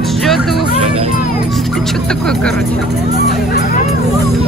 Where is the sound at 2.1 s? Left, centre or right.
Centre.